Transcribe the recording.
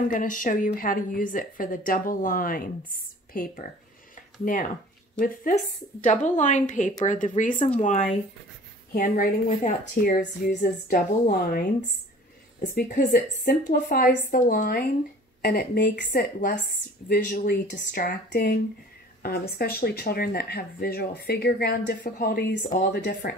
I'm going to show you how to use it for the double lines paper. Now, with this double line paper, the reason why Handwriting Without Tears uses double lines is because it simplifies the line and it makes it less visually distracting, especially children that have visual figure ground difficulties. All the different